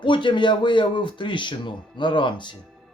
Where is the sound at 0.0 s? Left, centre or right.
Left.